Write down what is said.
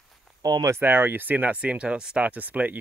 Almost there, or you've seen that seam to start to split.